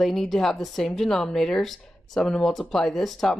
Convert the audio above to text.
They need to have the same denominators, so I'm going to multiply this top